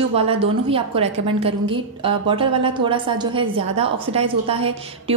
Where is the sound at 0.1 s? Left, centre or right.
Centre.